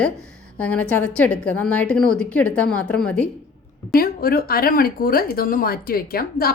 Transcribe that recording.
അങ്ങനെ ചതച്ചെടുക്കുക. നന്നായിട്ട് ഇങ്ങനെ ഒതുക്കിയെടുത്താൽ മാത്രം മതി. ഒരു അരമണിക്കൂർ ഇതൊന്ന് മാറ്റി വയ്ക്കാം. ഇത്.